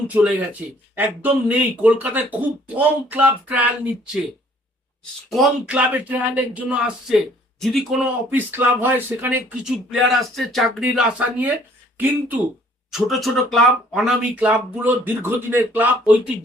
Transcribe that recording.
চলে গেছে, একদম নেই। কলকাতায় খুব কম ক্লাব ট্রায়াল নিচ্ছে, কম ক্লাবে ট্রায়ালের জন্য আসছে। যদি কোনো অফিস ক্লাব হয় সেখানে কিছু প্লেয়ার আসছে চাকরির আশা নিয়ে, কিন্তু ছোট ছোট ক্লাব, অনামী ক্লাবগুলো, দীর্ঘদিনের ক্লাব, ঐতিহ্য।